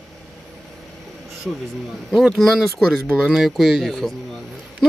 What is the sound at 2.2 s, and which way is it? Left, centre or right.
Speech, centre.